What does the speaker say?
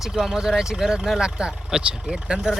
किंवा मजुराची गरज न लागता हे तंत्र.